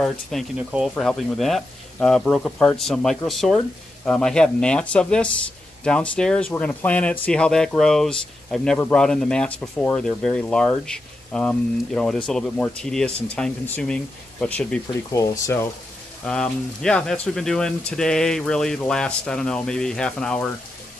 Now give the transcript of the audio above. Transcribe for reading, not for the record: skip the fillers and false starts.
Thank you, Nicole, for helping with that. Broke apart some microsword. I had mats of this downstairs. We're going to plant it, see how that grows. I've never brought in the mats before. They're very large. You know, it is a little bit more tedious and time consuming, but should be pretty cool. So yeah, that's what we've been doing today, really the last, I don't know, maybe half an hour.